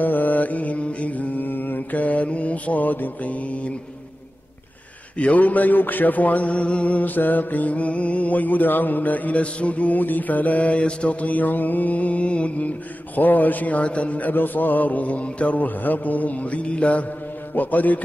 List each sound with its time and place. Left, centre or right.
0.0 s mantra: left
5.2 s music: left
7.2 s music: left
14.3 s music: left
17.6 s music: left